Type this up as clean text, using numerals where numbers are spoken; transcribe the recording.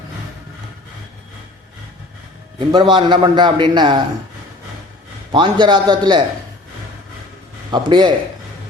எம்பெருமான் என்ன பண்ணுறான் அப்படின்னா, பாஞ்சராத்திரத்தில் அப்படியே